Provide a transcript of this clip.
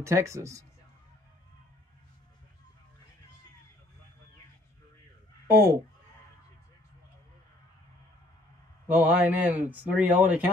Texas. Oh. Low high and in. It's 3-0 to count.